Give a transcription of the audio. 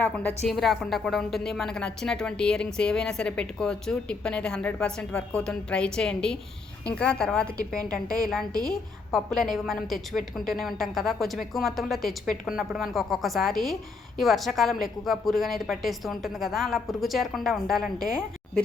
రాకుండా, చీము రాకుండా కూడా ఉంటుంది. మనకు నచ్చినటువంటి ఇయర్ రింగ్స్ ఏవైనా సరే పెట్టుకోవచ్చు. టిప్ అనేది 100% వర్క్ అవుతుంది, ట్రై చేయండి. ఇంకా తర్వాత టిప్ ఏంటంటే, ఇలాంటి పప్పులు అనేవి మనం తెచ్చిపెట్టుకుంటూనే ఉంటాం కదా. కొంచెం ఎక్కువ మొత్తంలో తెచ్చిపెట్టుకున్నప్పుడు మనకు ఒక్కొక్కసారి ఈ వర్షాకాలంలో ఎక్కువగా పురుగు అనేది పట్టేస్తూ ఉంటుంది కదా. అలా పురుగు చేరకుండా ఉండాలంటే.